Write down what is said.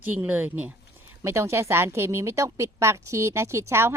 ริง ๆ เลยเนี่ย ไม่ต้องใช้สารเคมีไม่ต้องปิดปากฉีดนะฉีดเช้า